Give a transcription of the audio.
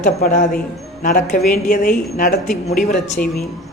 வருத்தப்படாதே, நடக்க வேண்டியதை நடத்தி முடிவுறச் செய்வேன்.